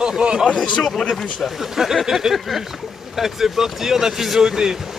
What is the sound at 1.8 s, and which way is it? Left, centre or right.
Speech, centre.